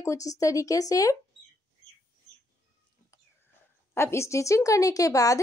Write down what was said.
कुछ इस तरीके से। अब स्टिचिंग करने के बाद।